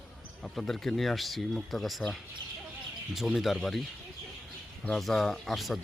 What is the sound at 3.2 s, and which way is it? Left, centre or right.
Speech, centre.